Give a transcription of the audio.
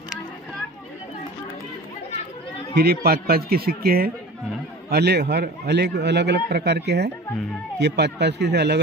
फिर ये 5-5 के सिक्के हैं, अलग अलग अलग प्रकार के हैं। ये 5-5 के से अलग।